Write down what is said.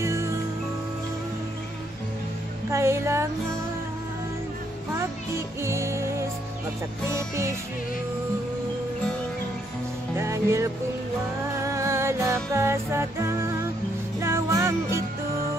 Kailangan magtiis, magsakripisyo. Dahil kung wala ka sa dalawang ito.